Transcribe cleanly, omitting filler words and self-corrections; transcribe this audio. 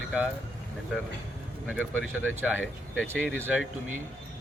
नाहीतर नगर परिषदेचे आहे, त्याचेही रिझल्ट तुम्ही.